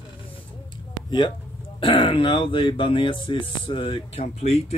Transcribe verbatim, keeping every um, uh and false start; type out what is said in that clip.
Yeah, now the Ibanez is uh, completed.